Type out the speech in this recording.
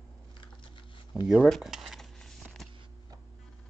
Urek.